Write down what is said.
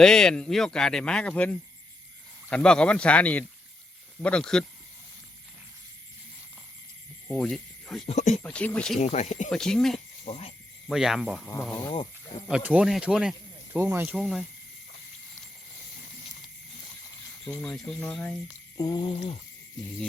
เล่นมีโอกาสได้มากับเพิ่น ขันบอกกับวันษานี่ บ่ต้องคิด โอ้ยเฮ้ยไปคิงไปคิง จริงไหม ไปคิงไหม โอ้ย บ่ยามบ่บ่ เอาโชว์แน่โชว์แน่โชว์หน่อยโชว์หน่อย โชว์หน่อยโชว์หน่อย โอ้ นี่